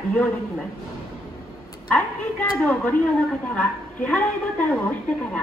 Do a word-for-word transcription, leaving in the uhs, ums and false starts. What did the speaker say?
利用できます。アイシーカードをご利用の方は支払いボタンを押してから。